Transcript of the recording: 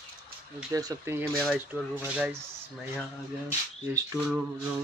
देख सकते हैं ये मेरा स्टोर रूम है गाइस, मैं यहाँ आ गया। ये स्टोर रूम।